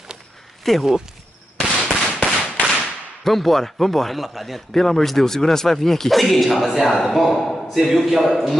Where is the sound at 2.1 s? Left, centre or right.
Centre.